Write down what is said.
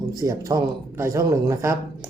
ผมเสียบช่องใดช่องหนึ่งนะครับ